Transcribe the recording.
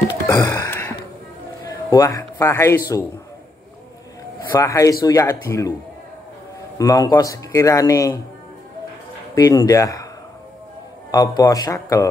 Wah fahaisu ya'dilu mongko sekirane pindah apa syakel.